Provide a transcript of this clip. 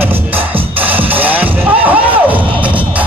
ఆహా!